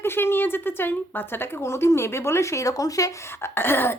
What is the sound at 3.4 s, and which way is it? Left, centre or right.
Speech, left.